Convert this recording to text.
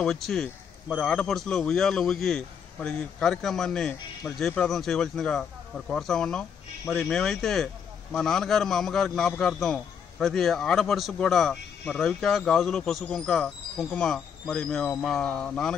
వచ్చి మరి ఆడపడుచులు ఉయ్యాలు ఊగి మరి ఈ కార్యక్రమాన్ని మరి జయప్రదం చేయవలసిందిగా మరి కోరుతా ఉన్నాం. మరి మేమైతే మా నాన్నగారు మా అమ్మగారి జ్ఞాపకార్థం ప్రతి ఆడపడుచుకు కూడా మరి రవిక, గాజులు, పసుపు కుంకుమ మరి మేము మా నాన్న.